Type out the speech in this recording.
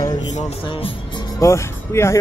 You know what I'm saying? But we out here.